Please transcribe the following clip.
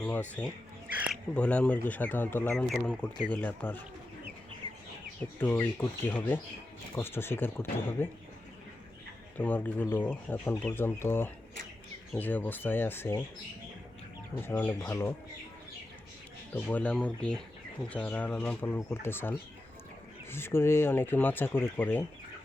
ভালো আছে। ব্রয়লার মুরগি সাধারণত লালন পালন করতে গেলে আপনার একটু করতে হবে, কষ্ট স্বীকার করতে হবে। তো মুরগিগুলো এখন পর্যন্ত যে অবস্থায় আছে অনেক ভালো। তো ব্রয়লার মুরগি যারা লালন পালন করতে চান, বিশেষ করে অনেকে মাচা করে করে।